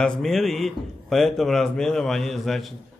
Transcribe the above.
Размеры, и по этим размерам они, значит,